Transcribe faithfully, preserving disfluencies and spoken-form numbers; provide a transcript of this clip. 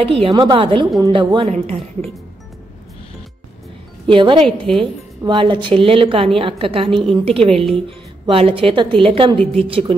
యమబాధలు ఉండవు అని అంటారండి. ఎవరైతే వాళ్ళ చెల్లెలు కానీ అక్క కానీ ఇంటికి వెళ్ళి వాళ్ళ చేత తిలకం దిద్దించుకుని.